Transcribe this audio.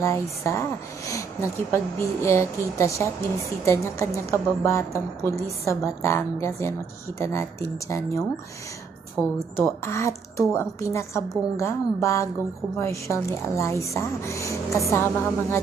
Eliza. Nakipagkita siya at binisita niya kanyang kababatang pulis sa Batangas. Yan, makikita natin dyan yung photo. At ito ang pinakabonggang bagong commercial ni Eliza. Kasama ang mga